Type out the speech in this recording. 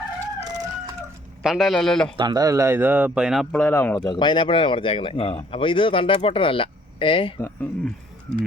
തണ്ടയിലല്ലല്ലോ. തണ്ടല്ല, ഇത് പൈനാപ്പിളേലാണ് മുളച്ചേക്കുന്നത്. പൈനാപ്പിളാണ് മുളച്ചേക്കുന്നത്. അപ്പോൾ ഇത് തണ്ടേപ്പൊട്ടനല്ല.